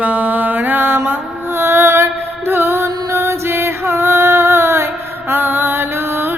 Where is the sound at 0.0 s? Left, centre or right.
Right.